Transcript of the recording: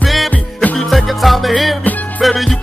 Fear me if you take your time to hear me. Baby, you.